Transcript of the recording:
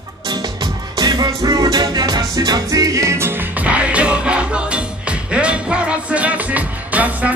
Even through them, their national teeth. Ride over Emperor Selassie, Rasta.